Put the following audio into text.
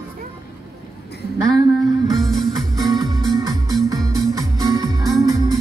(no speech)